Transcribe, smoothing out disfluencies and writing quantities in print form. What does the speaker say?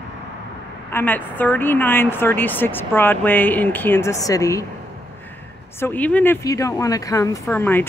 I'm at 3936 Broadway in Kansas City. So even if you don't want to come for my